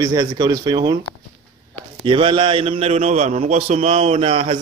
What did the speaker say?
Ze hazi ikao zifanywa hunu. Ye pvala, ye namna rionao pvanu, wanu ngwasomao na hazi.